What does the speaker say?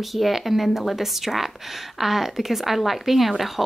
Here, and then the leather strap, because I like being able to hold.